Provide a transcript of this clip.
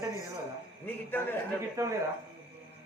నీకు తెలియదా? నీకు ఇష్టం లేదా? నీకు ఇష్టం లేదా?